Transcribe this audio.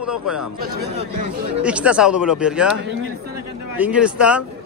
Qo'yamiz. Ikkita savdo bo'lib bergan. Ingiliston.